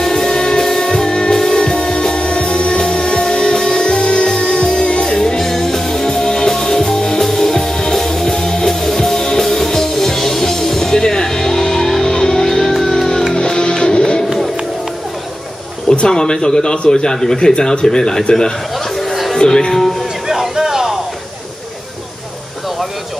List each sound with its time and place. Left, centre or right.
0.0 s music: centre
5.4 s music: centre
13.4 s music: left
15.9 s speech: left
17.2 s speech: centre
20.2 s a sound: centre